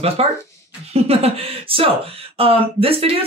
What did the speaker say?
Best part. So, this video